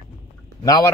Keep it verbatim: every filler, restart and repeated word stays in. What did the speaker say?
Now I